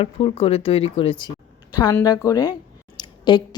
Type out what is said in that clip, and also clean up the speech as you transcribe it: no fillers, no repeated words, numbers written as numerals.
ফুল করে তৈরি করেছি। ঠান্ডা করে একটি।